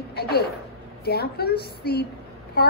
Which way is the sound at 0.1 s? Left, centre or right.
Left.